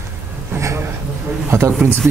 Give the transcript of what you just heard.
А так, в принципе,